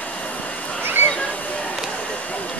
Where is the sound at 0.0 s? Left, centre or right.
Left.